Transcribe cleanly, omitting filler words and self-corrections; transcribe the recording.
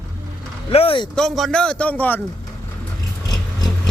เลย ตรงก่อนเด้อ ตรงก่อน